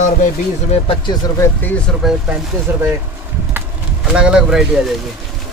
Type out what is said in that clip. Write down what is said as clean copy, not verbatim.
रुपये, 20 रुपये, 25 रुपये, 30 रुपये, 35 रुपये, अलग अलग वैरायटी आ जाएगी।